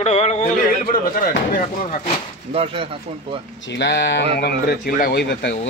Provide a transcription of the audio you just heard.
ಇಲ್ಲಿ ಬಿಡು ಬೇಕಾರೆ ಡಬ್ಬಿ ಹಾಕೊಂಡು ಹಾಕೊಂಡು ಒಂದು ವರ್ಷ ಹಾಕೊಂಡು. ಚೀಲ ನೋಡೋಣ ಬಿಡ್ರಿ, ಚೀಲದಾಗ ಒಯ್ದತ್ತಾಗ.